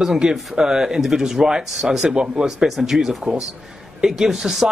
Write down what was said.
Doesn't give individuals rights. As I said, well, it's based on duties, of course. It gives society.